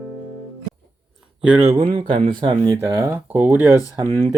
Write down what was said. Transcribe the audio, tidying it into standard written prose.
여러분 감사합니다. 고구려 3대.